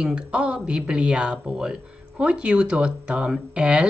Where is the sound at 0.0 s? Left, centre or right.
Centre.